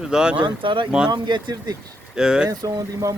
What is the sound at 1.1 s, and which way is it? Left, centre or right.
Speech, right.